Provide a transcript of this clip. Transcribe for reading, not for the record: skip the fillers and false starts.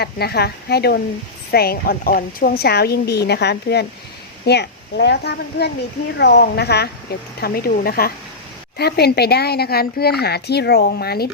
นะคะ ให้โดนแสงอ่อนๆช่วงเช้ายิ่งดีนะคะเพื่อน เนี่ยแล้วถ้าเพื่อนๆมีที่รองนะคะ เดี๋ยวทำให้ดูนะคะ ถ้าเป็นไปได้นะคะเพื่อนหาที่รองมานิด